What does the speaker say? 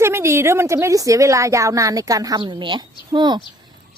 ช่ไม่ดีด้วยมันจะไม่ได้เสียเวลายาวนานในการทำอยู่ไหม